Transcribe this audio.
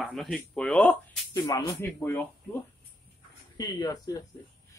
মানসিক বয়স, সেই মানসিক বয়সটো সেই আছে।